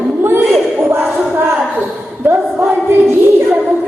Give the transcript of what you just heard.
Мир у вашу хату, дозвольте дітям.